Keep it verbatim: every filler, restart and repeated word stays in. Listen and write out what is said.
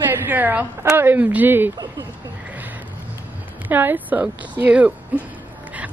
Baby girl. O M G. Yeah, it's so cute.